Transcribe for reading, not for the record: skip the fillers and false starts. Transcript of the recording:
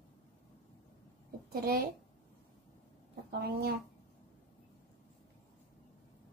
매트를 잠깐만요.